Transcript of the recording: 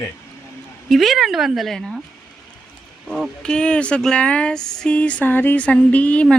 ఇవి 200లేనా? Okay, so glossy saris అండి.